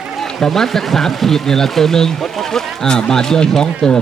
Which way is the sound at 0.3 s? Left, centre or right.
Centre.